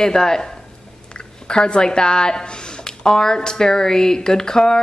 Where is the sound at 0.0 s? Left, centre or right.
Left.